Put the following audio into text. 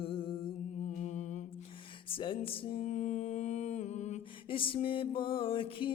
Sensin ismi baki.